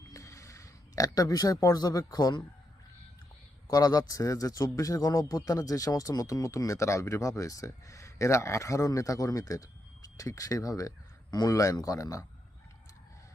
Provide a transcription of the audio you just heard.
একটা বিষয় পর্যবেক্ষণ করা যাচ্ছে যে 24-এর গণ অভ্যুত্থানে যে সমস্ত নতুন নতুন নেতার আবির্ভাব হয়েছে, এরা 18 নেতাকর্মীদের ঠিক সেইভাবে মূল্যায়ন করে না।